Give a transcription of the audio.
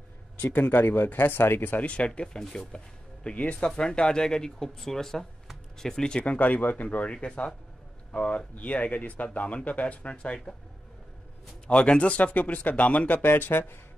Chikankari work है सारी की सारी शर्ट के फ्रंट के ऊपर। तो ये इसका फ्रंट आ जाएगा जी खूबसूरत सा शिफली चिकनकारी वर्क एम्ब्रॉयडरी के साथ। और ये आएगा जी इसका दामन का patch front side का। और गंजा स्टफ के ऊपर इसका दामन का पैच है।